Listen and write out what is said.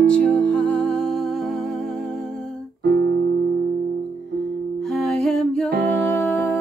Your heart. I am yours.